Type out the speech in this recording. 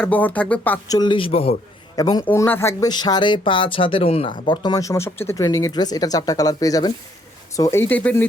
বহর থাকবে 45 বহর এবং ওড়না থাকবে 5.5 হাতের ওড়না। বর্তমান সময় সবচেয়ে ট্রেন্ডিংয়ের ড্রেস, এটা চারটা কালার পেয়ে যাবেন। সো এই টাইপের।